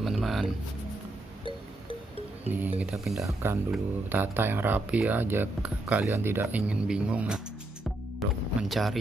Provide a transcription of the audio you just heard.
Teman-teman. Nih kita pindahkan dulu, tata yang rapi ya, jika kalian tidak ingin bingung mencari.